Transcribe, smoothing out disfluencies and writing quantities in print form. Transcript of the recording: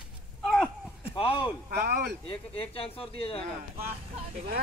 Foul foul. एक chance और दिया जाएगा।